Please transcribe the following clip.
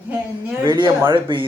வெளியே மழை பெய்யுது.